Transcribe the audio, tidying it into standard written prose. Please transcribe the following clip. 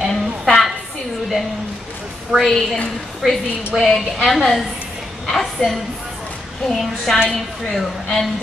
And fat suit and braid and frizzy wig, Emma's essence came shining through. And